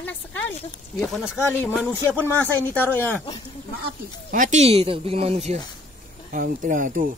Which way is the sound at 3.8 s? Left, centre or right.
Right.